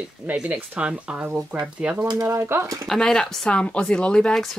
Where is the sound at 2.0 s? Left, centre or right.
Right.